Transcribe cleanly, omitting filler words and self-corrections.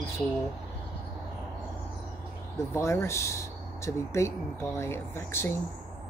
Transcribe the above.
For the virus to be beaten by a vaccine.